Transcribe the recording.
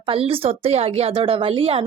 பல்லு சொத்தையாகி அதோட வலியை.